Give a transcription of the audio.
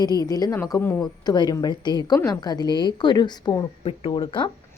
ഈ രീതിയിൽ നമുക്ക് മൂത്ത് വരുമ്പോഴത്തേക്കും നമുക്കതിലേക്കൊരു സ്പൂൺ ഉപ്പിട്ട് കൊടുക്കാം.